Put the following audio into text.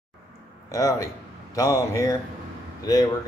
Howdy, Tom here. Today we're